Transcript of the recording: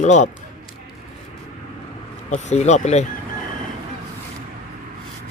รอบ เอาสี่รอบไปเลย